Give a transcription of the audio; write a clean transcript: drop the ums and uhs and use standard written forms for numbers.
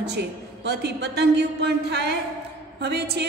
છે. પથી પતંગિયું પણ થાય. હવે છે.